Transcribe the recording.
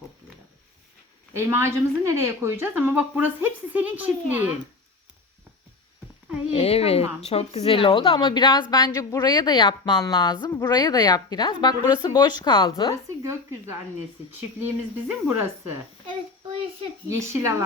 Toplayalım. Elma ağacımızı nereye koyacağız? Ama bak burası hepsi senin çiftliğin. Ha, iyi, tamam. Evet, çok güzel Hepsi yan yana. oldu ama biraz bence buraya da yapman lazım. Buraya da yap biraz. Bak burası boş kaldı. Burası gökyüzü annesi. Çiftliğimiz bizim burası. Evet, burası. Yeşil alan.